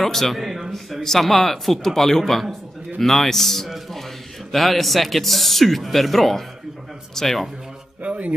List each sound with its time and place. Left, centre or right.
0.0 s speech: centre
0.4 s a man's voice: centre
1.2 s speech: centre
8.0 s a sound: right